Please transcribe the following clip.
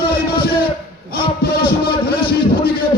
মাসে আপনারা সবাই ধানের শীষ প্রতীকে।